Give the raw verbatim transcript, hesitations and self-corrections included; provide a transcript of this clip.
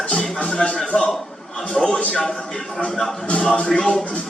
같이 방송하시면서 어, 좋은 시간 갖길 바랍니다. 아, 그리고.